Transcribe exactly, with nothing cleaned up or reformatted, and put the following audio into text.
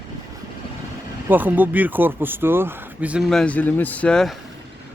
Baxın, bu bir korpusdur. Bizim mənzilimiz isə.